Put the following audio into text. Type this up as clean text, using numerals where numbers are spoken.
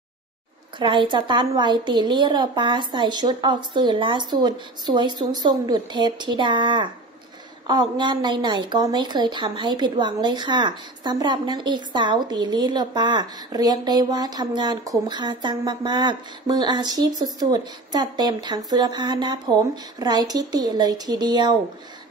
ใครจะต้านไหวตีลี่เรอปาใส่ชุดออกสื่อล่าสุด สวยสูงส่งดุจเทพธิดา ออกงานไหนๆก็ไม่เคยทำให้ผิดหวังเลยค่ะสำหรับนางเอกสาวตีลี่เลอปา เรียกได้ว่าทำงานคุ้มค่าจ้างมากๆ มืออาชีพสุดๆ จัดเต็มทั้งเสื้อผ้าหน้าผม ไร้ที่ติเลยทีเดียว